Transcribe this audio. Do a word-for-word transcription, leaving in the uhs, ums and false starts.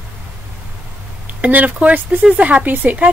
And then, of course, this is the Happy Saint Patrick's.